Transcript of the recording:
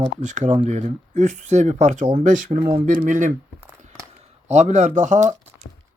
60 gram diyelim. Üst düzey bir parça, 15 milim 11 milim. Abiler daha.